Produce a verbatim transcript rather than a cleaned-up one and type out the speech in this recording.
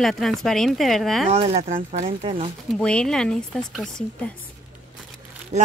La transparente, ¿verdad? No, de la transparente no. Vuelan estas cositas.